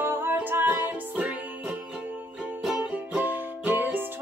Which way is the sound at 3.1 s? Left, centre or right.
Right.